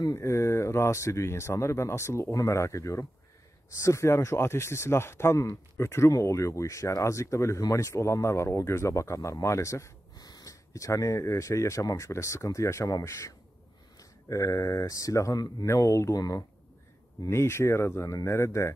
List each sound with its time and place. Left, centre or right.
0.1 s speech: left
10.1 s speech: left
17.3 s speech: left